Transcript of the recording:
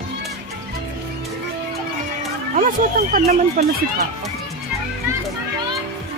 Ah, mas matangkad naman pala si Papa.